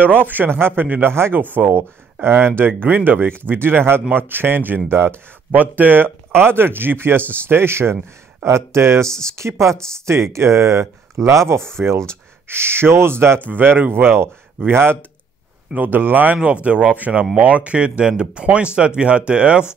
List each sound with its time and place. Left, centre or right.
0.0 s a man's voice: right
1.1 s speech: right
1.4 s speech: right
5.5 s speech: right
8.5 s speech: right
11.8 s speech: right
12.4 s speech: right
13.5 s speech: right
15.7 s a man's voice: right